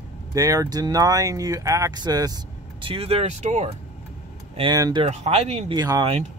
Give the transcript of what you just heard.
They are denying you access to their store. And they're hiding behind.